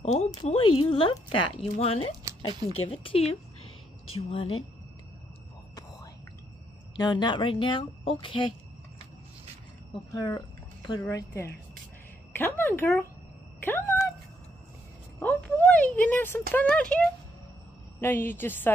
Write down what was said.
Oh boy, you love that. You want it? I can give it to you. Do you want it? Oh boy. No, not right now? Okay. We'll put it right there. Come on, girl. Come on. Oh boy, you gonna have some fun out here? No, you just saw.